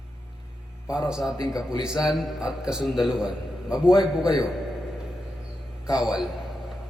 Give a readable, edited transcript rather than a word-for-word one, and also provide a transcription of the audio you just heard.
Para sa ating kapulisan at kasundaluhan. Mabuhay po kayo. Kawal.